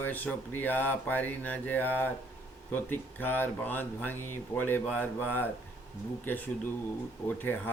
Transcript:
এসো প্রিয়া, পারি না যে আর, প্রতীক্ষার বাঁধ ভাঙি পড়ে বারবার, বুকে শুধু ওঠে।